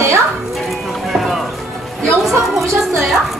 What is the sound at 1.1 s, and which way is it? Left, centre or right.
Music, centre.